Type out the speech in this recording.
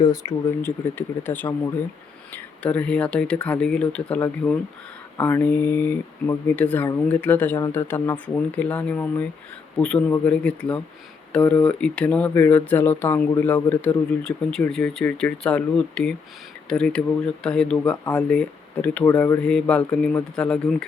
Dust उडेल जिकडे तिकडे त्याच्यामुळे. तर हे आता इथे खाली गेले होते त्याला घेऊन आणि मग मी ते झाडून घेतलं. त्याच्यानंतर त्यांना फोन केला आणि मग मी पुसून वगैरे घेतलं. तर इथे ना वेळच झाला होता आंघोळीला वगैरे, तर रुजुलची पण चिडचिड चिडचिड चालू होती. तर इथे बघू शकता हे दोघं आले, तरी थोडा वेळ हे बाल्कनीमध्ये त्याला घेऊन.